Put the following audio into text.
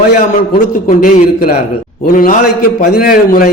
ஓயாமல் கொடுத்து கொண்டே இருக்கிறார்கள். ஒரு நாளைக்கு 17 முறை.